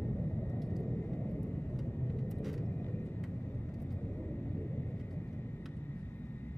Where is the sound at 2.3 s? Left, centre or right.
Centre.